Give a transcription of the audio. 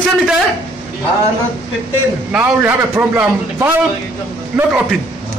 Centimeter? 115. Now we have a problem. Valve not open.